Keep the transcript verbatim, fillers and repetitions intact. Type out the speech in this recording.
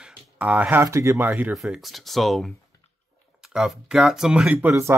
I have to get my heater fixed. So I've got some money put aside.